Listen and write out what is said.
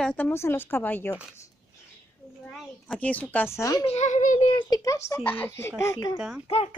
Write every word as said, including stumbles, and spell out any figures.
Estamos en los caballos. Aquí es su casa. Mira, mira, su casa. Sí, es su casita.